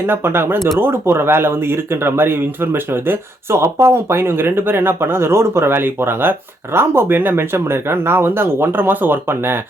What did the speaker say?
என்ன பண்ணுறாங்க அப்படின்னா, இந்த ரோடு போடுற வேலை வந்து இருக்குன்ற மாதிரி இன்ஃபர்மேஷன் வருது. ஸோ அப்பாவும் பையனும் இவங்க ரெண்டு பேரும் என்ன பண்ணாங்க, அந்த ரோடு போடுற வேலைக்கு போகிறாங்க. ராம்பாபு என்ன மென்ஷன் பண்ணியிருக்காங்க, நான் வந்து அங்கே 1.5 மாதம் ஒர்க் பண்ணேன்.